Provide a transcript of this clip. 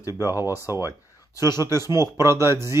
Тебя голосовать. Все, что ты смог продать.